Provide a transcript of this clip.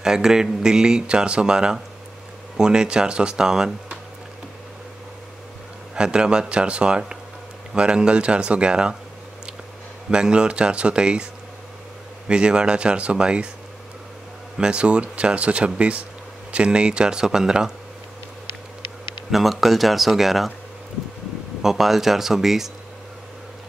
A grade Delhi 412, Pune 457, Hyderabad 408, Warangal 411, Bangalore 423, Vijayawada 422, Mysore 426, Chennai 415, Namakkal 411, Bhopal 420।